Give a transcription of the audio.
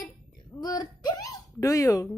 Burtimi. Duyung.